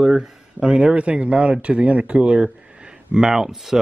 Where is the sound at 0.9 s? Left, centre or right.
Right; by 3.8 s centre.